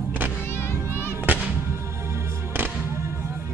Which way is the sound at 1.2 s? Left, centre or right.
Right.